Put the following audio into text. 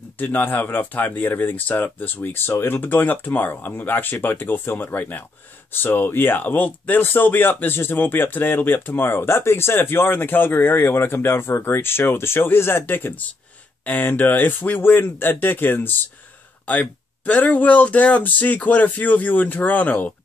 did not have enough time to get everything set up this week, so it'll be going up tomorrow. I'm actually about to go film it right now. So, yeah, well, it'll still be up. It's just it won't be up today. It'll be up tomorrow. That being said, if you are in the Calgary area and want to come down for a great show, the show is at Dickens. And if we win at Dickens, I better well damn see quite a few of you in Toronto.